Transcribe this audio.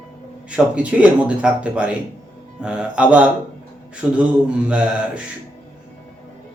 সব কিছুই এর মধ্যে থাকতে পারে। আবার শুধু।